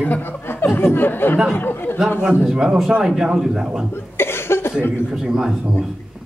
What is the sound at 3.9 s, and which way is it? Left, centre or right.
Cough, left.